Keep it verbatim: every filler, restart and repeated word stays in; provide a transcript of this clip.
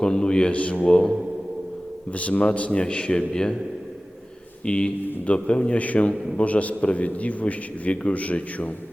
Pokonuje zło, wzmacnia siebie i dopełnia się Boża sprawiedliwość w jego życiu.